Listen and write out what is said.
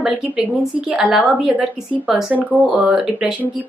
बल्कि प्रेगनेंसी के अलावा भी अगर किसी पर्सन को डिप्रेशन की